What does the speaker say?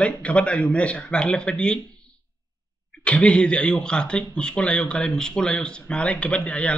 Gabadha ayuu meesha cabaar la fadhiyey, kabaheedii ayuu qaatay, musqul ayuu galay, musqul ayuu isticmaalay, gabadhii ayaa.